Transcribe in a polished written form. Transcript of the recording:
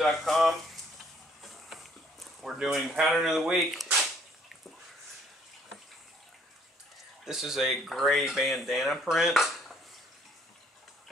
.com. We're doing pattern of the week. This is a gray bandana print.